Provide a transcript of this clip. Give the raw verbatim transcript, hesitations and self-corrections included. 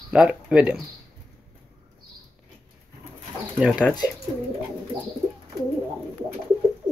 Dar vedem. Ia uitați.